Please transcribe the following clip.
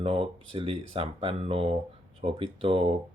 Sirisampanno Sobhito